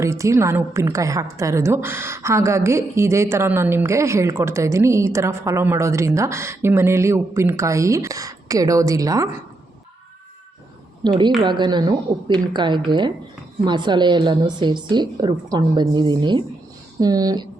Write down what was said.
ರೀತಿ ನಾನು ಉಪ್ಪಿನಕಾಯಿ ಹಾಕ್ತಾಯಿರೋದು. ಹಾಗಾಗಿ ಇದೇ ಥರ ನಾನು ನಿಮಗೆ ಹೇಳ್ಕೊಡ್ತಾಯಿದ್ದೀನಿ. ಈ ಥರ ಫಾಲೋ ಮಾಡೋದ್ರಿಂದ ನಿಮ್ಮ ಮನೆಯಲ್ಲಿ ಉಪ್ಪಿನಕಾಯಿ ಕೆಡೋದಿಲ್ಲ. ನೋಡಿ, ಇವಾಗ ನಾನು ಉಪ್ಪಿನಕಾಯಿಗೆ ಮಸಾಲೆ ಎಲ್ಲನೂ ಸೇರಿಸಿ ರುಬ್ಕೊಂಡು ಬಂದಿದ್ದೀನಿ.